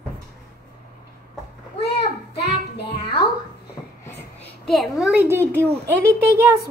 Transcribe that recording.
We're back now. Did Lily do anything else?